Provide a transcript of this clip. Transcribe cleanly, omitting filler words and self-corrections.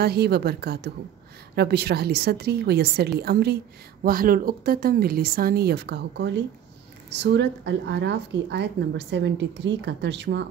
वबरकातुहू। Rabbi इश्रह ली सदरी व यस्सिर ली अमरी वहलुल उक़दतम मिन लिसानी यफ़क़हू क़ौली। सूरत अल आराफ़ की आयत नंबर 73 का तर्जुमा।